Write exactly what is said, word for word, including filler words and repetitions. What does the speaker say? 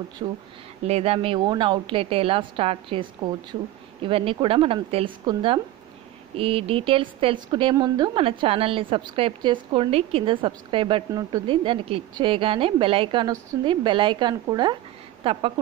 లేదా మీ own outlet ఎలా start చేసుకోవచ్చు, ఇవన్నీ కూడా మనం తెలుసుకుందాం. ఈ డీటెయిల్స్ తెలుసుకునే ముందు మన ఛానల్ని సబ్స్క్రైబ్ చేసుకోండి. కింద సబ్స్క్రైబ్ బటన్ ఉంటుంది, దాన్ని క్లిక్ చేయగానే బెల్ ఐకాన్ వస్తుంది. బెల్ ఐకాన్ కూడా తప్పకుండా.